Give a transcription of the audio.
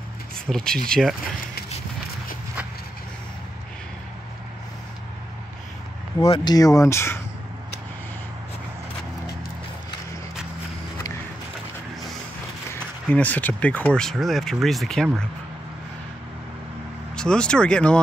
It's a little chitty chat. What do you want? Lena's such a big horse. I really have to raise the camera up. So those two are getting along.